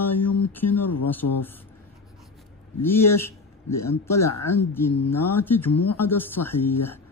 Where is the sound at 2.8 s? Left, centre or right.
Centre.